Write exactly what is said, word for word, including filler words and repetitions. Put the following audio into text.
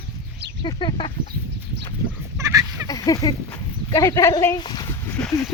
काय चाललंय?